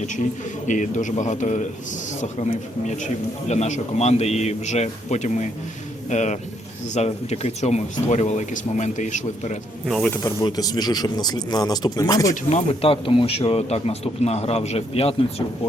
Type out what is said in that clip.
М'ячі і дуже багато сохранив м'ячів для нашої команди. І вже потім ми завдяки цьому створювали якісь моменти і йшли вперед. Ну, а ви тепер будете свіжішим на наступний матч. Мабуть, так, тому що так, наступна гра вже в п'ятницю.